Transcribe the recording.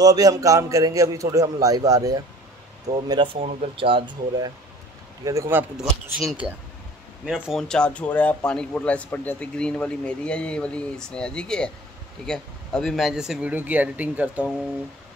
तो अभी हम काम करेंगे, अभी थोड़े हम लाइव आ रहे हैं, तो मेरा फ़ोन उधर चार्ज हो रहा है, ठीक है। देखो मैं आपको दिखाता हूँ सीन क्या है। मेरा फ़ोन चार्ज हो रहा है, पानी की बोतल ऐसे पड़ जाती है, ग्रीन वाली मेरी है, ये वाली स्नेहा जी की है, ठीक है। अभी मैं जैसे वीडियो की एडिटिंग करता हूँ।